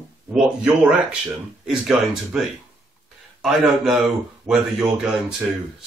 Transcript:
what your action is going to be. I don't know whether you're going to